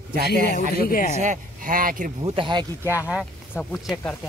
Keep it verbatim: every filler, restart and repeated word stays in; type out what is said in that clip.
जाते हैं झाड़ियों के पीछे, है आखिर भूत है कि क्या है, सब कुछ चेक करते हैं।